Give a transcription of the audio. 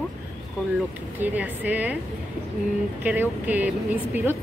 con lo que quiere hacer. Creo que me inspiró.